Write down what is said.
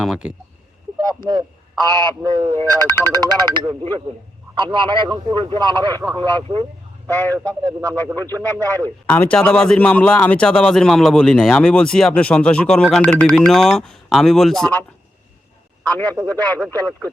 আমাকে। আপনি আপনি সন্ত্রাস জানা দিবেন, ঠিক আছে? আপনি আমার এখন কি বলছেন? আমার এখন মামলা আছে, চাঁদাবাজি মামলা আছে বলছেন না আপনি আমারে? আমি চাঁদাবাজির মামলা বলি নাই। আমি বলছি আপনি সন্ত্রাসী কর্মকাণ্ডের বিভিন্ন, আমি বলছি আমি আপনাকে একটা ওপেন চ্যালেঞ্জ।